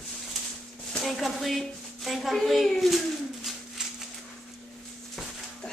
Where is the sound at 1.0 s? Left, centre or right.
Centre.